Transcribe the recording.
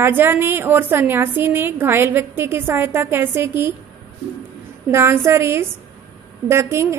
राजा ने और सन्यासी ने घायल व्यक्ति की सहायता कैसे की? The answer is the king.